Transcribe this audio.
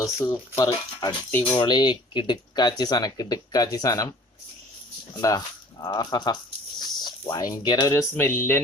Super, അടിപൊളി, കിടുക്കാച്ചി സാധനം, കിടുക്കാച്ചി സാധനം. എന്താ, ആഹാ, ഭയങ്കര ഒരു സ്മെല്ല്.